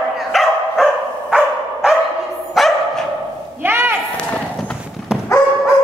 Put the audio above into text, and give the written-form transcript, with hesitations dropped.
Yes!